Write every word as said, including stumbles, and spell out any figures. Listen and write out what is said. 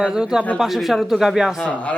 যেহেতু আপনার পাশাপাশি আরো তো গাভী আছে। হ্যাঁ।